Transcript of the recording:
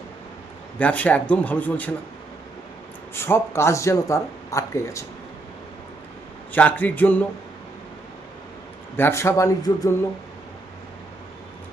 ব্যবসা একদম ভালো চলছে না, সব কাজ যেন তার আটকে গেছে। চাকরির জন্য, ব্যবসা বাণিজ্যর জন্য।